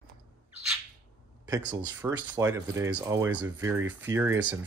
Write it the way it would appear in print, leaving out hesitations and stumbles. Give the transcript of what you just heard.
Pixel's first flight of the day is always a very furious and